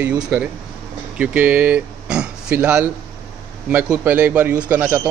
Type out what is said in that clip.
Use करें, क्योंकि फ़िलहाल मैं खुद पहले एक बार यूज़ करना चाहता हूँ।